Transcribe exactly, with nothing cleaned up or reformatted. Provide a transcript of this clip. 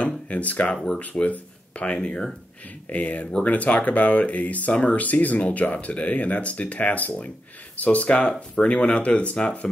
And Scott works with Pioneer. And we're going to talk about a summer seasonal job today, and that's detasseling. So Scott, for anyone out there that's not familiar,